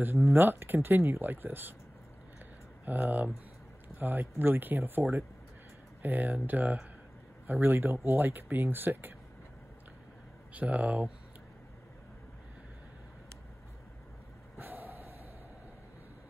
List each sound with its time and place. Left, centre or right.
0.0 s speech: right
2.8 s speech: right
6.0 s speech: right
10.5 s speech: right
14.6 s a sound: right